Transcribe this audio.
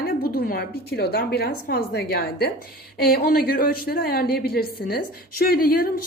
Budum var. 1 kilodan biraz fazla geldi. Ona göre ölçüleri ayarlayabilirsiniz. Şöyle yarım